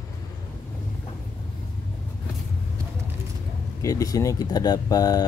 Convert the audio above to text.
Oke, di sini kita dapat